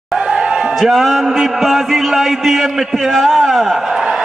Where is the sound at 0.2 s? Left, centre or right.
Right.